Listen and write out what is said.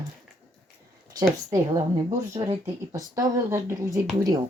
Ще встигла вони борщ зварити і поставила, друзі, буряк.